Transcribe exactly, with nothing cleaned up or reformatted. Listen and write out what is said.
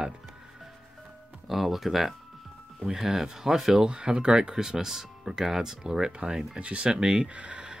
Oh, look at that. We have, hi Phil, have a great Christmas. Regards, Lorette Payne. And she sent me